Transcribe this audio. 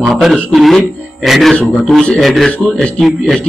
वहां पर उसके लिए एड्रेस होगा, तो उस एड्रेस को ST।